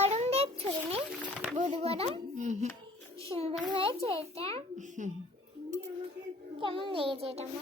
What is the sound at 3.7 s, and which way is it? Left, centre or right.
A child's voice, right.